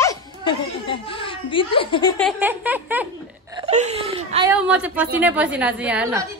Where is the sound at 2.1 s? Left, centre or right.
Centre.